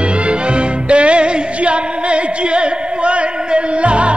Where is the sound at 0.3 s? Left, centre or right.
Right.